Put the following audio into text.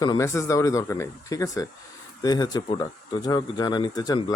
কোনো মেসেজ দেওয়ারই দরকার নেই, ঠিক আছে? তো এই হচ্ছে প্রোডাক্ট। তো যাই হোক, যারা নিতে চান।